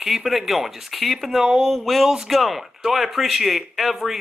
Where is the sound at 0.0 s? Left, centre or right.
Centre.